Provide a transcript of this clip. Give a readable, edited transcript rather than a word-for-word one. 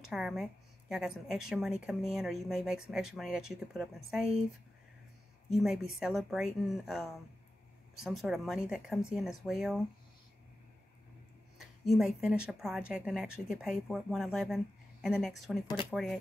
Retirement. Y'all got some extra money coming in, or you may make some extra money that you could put up and save. You may be celebrating some sort of money that comes in as well. You may finish a project and actually get paid for it 1/11 in the next 24 to 48.